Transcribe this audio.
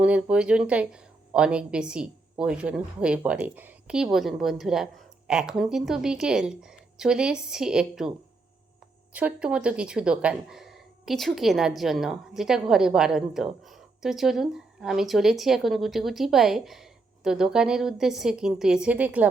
প্রয়োজনটাই অনেক বেশি প্রয়োজন হয়ে পড়ে। কী বলুন বন্ধুরা, এখন কিন্তু বিকেল, চলে এসেছি একটু ছোট্ট মতো কিছু দোকান, কিছু কেনার জন্য, যেটা ঘরে বাড়ন্ত। তো চলুন, আমি চলেছি এখন গুটি গুটি পায়ে তো দোকানের উদ্দেশ্যে, কিন্তু এসে দেখলাম।